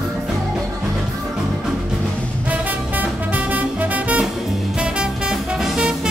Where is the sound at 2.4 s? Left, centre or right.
Right.